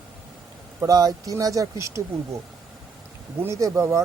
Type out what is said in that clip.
প্রায় 3000 খ্রিস্টপূর্ব গণিতে ব্যবহার।